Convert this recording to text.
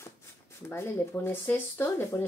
¿Vale? Le pones esto, le pones